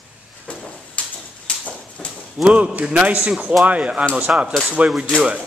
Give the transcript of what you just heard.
Luke, you're nice and quiet on those hops. That's the way we do it.